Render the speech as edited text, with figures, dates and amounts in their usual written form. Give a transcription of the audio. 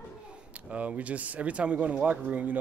We just, every time we go in the locker room,